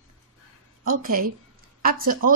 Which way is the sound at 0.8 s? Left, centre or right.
Right.